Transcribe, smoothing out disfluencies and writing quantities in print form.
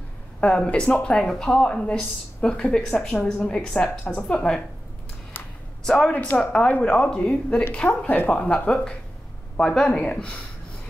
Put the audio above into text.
It's not playing a part in this book of exceptionalism except as a footnote. So I would argue that it can play a part in that book by burning it.